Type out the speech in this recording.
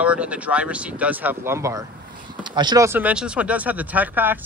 And the driver's seat does have lumbar. I should also mention this one does have the tech pack.